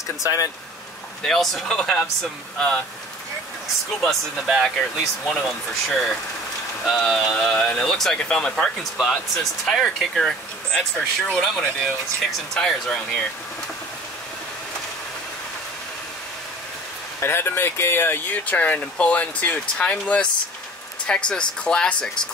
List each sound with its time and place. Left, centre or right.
0.2 s speech: left
1.2 s speech: centre
4.0 s speech: centre
6.8 s speech: centre
17.2 s speech: left; by 22.1 s centre